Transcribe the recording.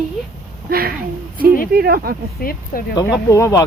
10 พี่น้อง 10 ตัวเดียวกัน ตรงกับปู่มาบอก